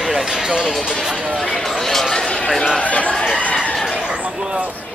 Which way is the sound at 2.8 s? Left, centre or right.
Left.